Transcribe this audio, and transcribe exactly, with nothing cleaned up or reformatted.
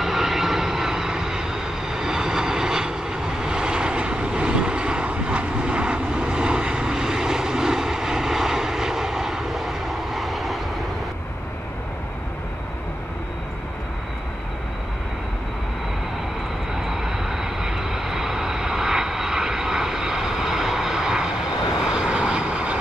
(no speech)